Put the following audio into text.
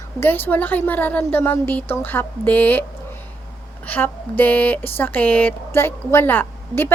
Guys, wala kayong mararamdaman ditong hapde, sakit, like wala.